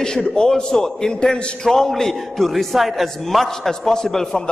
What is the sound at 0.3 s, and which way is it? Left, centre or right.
A man's voice, centre.